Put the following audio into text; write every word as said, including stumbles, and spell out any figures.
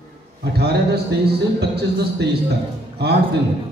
अठारह दस तेईस से पच्चीस दस तेईस तक आठ दिन।